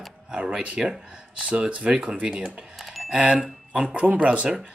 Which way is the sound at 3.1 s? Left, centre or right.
Right.